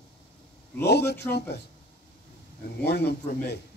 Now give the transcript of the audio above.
Blow the trumpet and warn them from me.